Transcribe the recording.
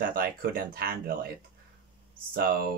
That I couldn't handle it. So.